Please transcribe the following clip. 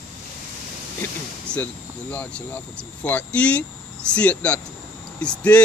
Said the Lord shall laugh at him. For he saith that his day.